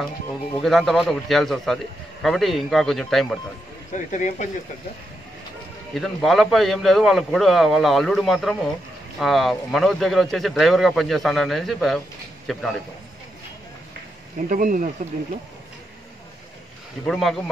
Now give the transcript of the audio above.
ఒకదాని తర్వాత ఒకటి చేయాల్సి వస్తుంది కాబట్టి ఇంకా కొంచెం టైం పడుతుంది. సార్, ఇతను ఏం పని చేస్తాడు సార్? ఇతను బాలప్ప ఏం లేదు, వాళ్ళ అల్లుడు మాత్రము మనోజ్ దగ్గర వచ్చేసి డ్రైవర్గా పనిచేస్తాడు అనేసి చెప్పినాడు. ఇప్పుడు ఎంతమంది ఉన్నారు సార్ దీంట్లో? ఇప్పుడు మాకు